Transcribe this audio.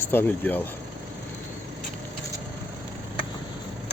Стан ідеал.